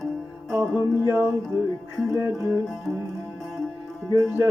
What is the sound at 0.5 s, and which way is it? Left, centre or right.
Music, right.